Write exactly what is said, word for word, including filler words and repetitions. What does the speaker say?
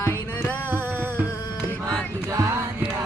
र. भीमा तुझ्या निळा.